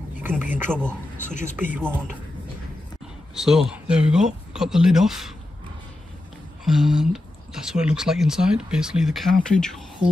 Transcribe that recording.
You're going to be in trouble, so just be warned. So there we go, got the lid off, and that's what it looks like inside. Basically the cartridge.